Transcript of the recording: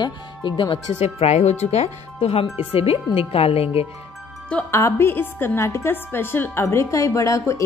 एकदम अच्छे से फ्राई हो चुका है, तो हम इसे भी निकाल लेंगे। तो आप भी इस कर्नाटका स्पेशल अवरेकाई बड़ा को